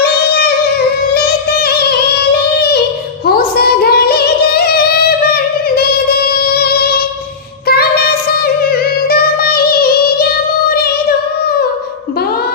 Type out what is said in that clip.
ಗಾಳಿಯಲ್ಲಿ ತೇಲಿ ಹೊಸಗಳಿಗೆ ಬಂದಿದೆ. ಕನಸೊಂದು ಮೈಯ ಮುರಿದು.